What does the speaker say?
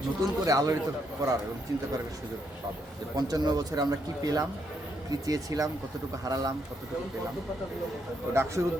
নতুন করে আলোড়িত করার এবং চিন্তা করার সুযোগ পাবো যে 55 বছরে আমরা কি পেলাম, কি চেয়েছিলাম, কতটুকু হারালাম, কতটুকু পেলাম। তো ডাকসুর।